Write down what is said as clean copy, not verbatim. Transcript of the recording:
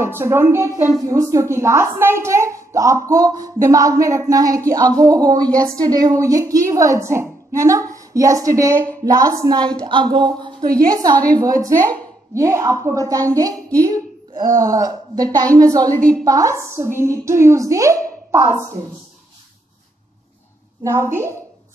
So don't get confused, क्योंकि last night है तो आपको दिमाग में रखना है कि अगो हो, येस्टरडे हो, ये कीवर्ड्स हैं, है ना। Yesterday, last night, अगो, तो ये सारे वर्ड्स हैं, ये आपको बताएंगे कि the time has already passed, so we need to use the past tense. Now the